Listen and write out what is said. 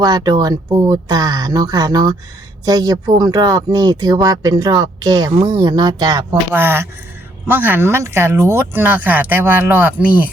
ว่าดอนปู่ตาเนาะค่ะเนาะ ชัยภูมิรอบนี้ถือว่าเป็นรอบแก้มือเนาะจ้ะ เพราะว่าบ่หันมันก็หลุดเนาะค่ะ แต่ว่ารอบนี้